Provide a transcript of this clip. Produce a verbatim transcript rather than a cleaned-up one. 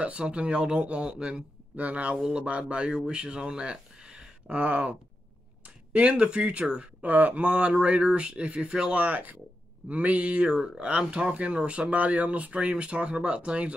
That's something y'all don't want, then, then I will abide by your wishes on that. Uh, in the future, uh, moderators, if you feel like me or I'm talking or somebody on the stream is talking about things.